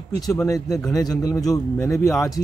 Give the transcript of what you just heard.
पीछे बने इतने घने जंगल में, जो मैंने भी आज ही।